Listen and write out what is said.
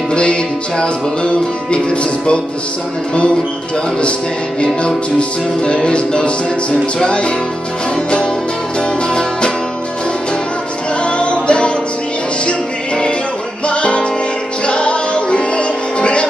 Blade, the child's balloon eclipses both the sun and moon. To understand, you know too soon, there is no sense in trying. That seems to me reminds me of childhood.